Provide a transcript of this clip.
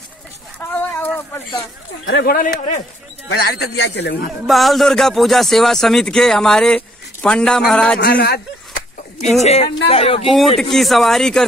अरे घोड़ा ले, अरे बाजारी तक लिया चले। बाल दुर्गा पूजा सेवा समिति के हमारे पंडा महाराज जी पीछे ऊंट की सवारी कर।